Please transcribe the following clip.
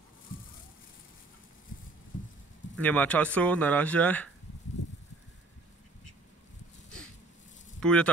Nie ma czasu na razie. Pójdę tam.